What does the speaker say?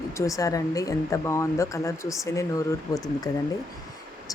చూసారండి ఎంత బాగుందో, కలర్ చూస్తేనే నోరూరిపోతుంది కదండి.